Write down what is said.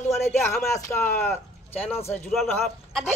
एनाहिते हमरा सबके चैनल से जुड़ल रहब।